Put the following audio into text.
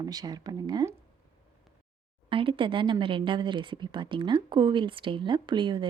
Share பண்ணுங்கள். அடுத்ததாக நம்ம ரெண்டாவது ரெசிபி பார்த்திங்கன்னா கோவில் ஸ்டைலில் புளியோதரை.